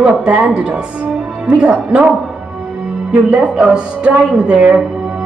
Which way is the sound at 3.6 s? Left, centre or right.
Right.